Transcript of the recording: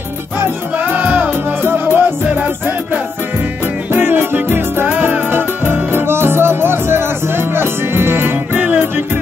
Faz o mal, nosso amor será sempre assim. Brilho de cristal. Nosso amor será sempre assim. Brilho de cristal.